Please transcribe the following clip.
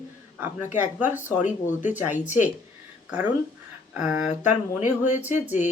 আপনাকে একবার সরি বলতে চাইছে, কারণ তার মনে হয়েছে যে।